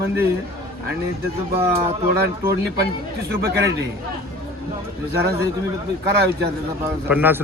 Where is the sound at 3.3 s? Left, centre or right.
Right.